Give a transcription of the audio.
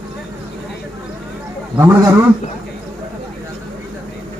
రమణ గారు.